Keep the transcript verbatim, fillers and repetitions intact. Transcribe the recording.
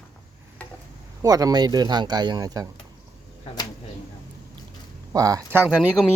ว่าทำไมเดินทางไกลยังไงช่าง ค่าแรงแพงครับ ว่าช่างแถวนี้ก็มี